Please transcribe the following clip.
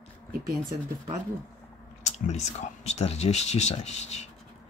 I 500 by wpadło. Blisko. 46.